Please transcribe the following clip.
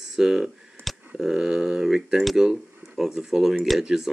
Rectangle of the following edges.